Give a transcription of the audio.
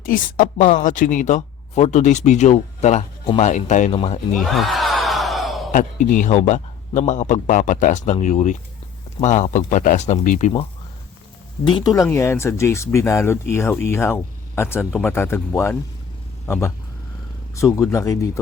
Is up, mga kachinito? For today's video, tara, kumain tayo ng mga inihaw. At inihaw ba na makapagpapataas ng uric at makakapagpataas ng BP mo? Dito lang yan sa Jay's Binalot Ihaw Ihaw. At saan ito matatagpuan? Aba, sugod na kayo dito.